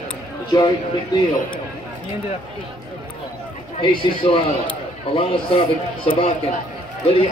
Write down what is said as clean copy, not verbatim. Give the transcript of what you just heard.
Jerry McNeil. He ended up 8th overall. Casey Solana, Alana Sabakin, Lydia.